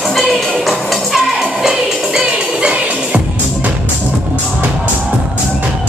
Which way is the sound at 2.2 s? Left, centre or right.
Centre.